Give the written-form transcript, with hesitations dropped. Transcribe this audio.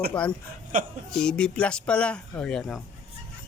TV Plus pala. Oh, yan oh.